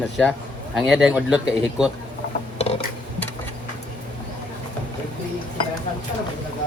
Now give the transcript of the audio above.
Na siya. Ang iya dayang udlot kay ihikot.